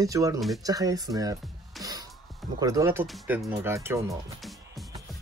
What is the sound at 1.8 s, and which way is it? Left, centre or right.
Music, centre.